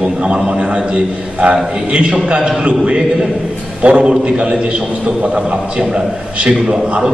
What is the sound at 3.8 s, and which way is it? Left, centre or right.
Speech, right.